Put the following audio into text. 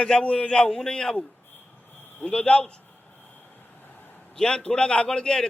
જવું તો જાઓ, હું નહીં આવું, હું તો જાઉં છું. જ્યાં થોડાક આગળ ગયા.